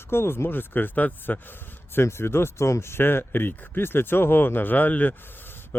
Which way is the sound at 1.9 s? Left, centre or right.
Left.